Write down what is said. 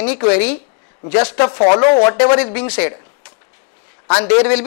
Any query, just follow whatever is being said, and there will be.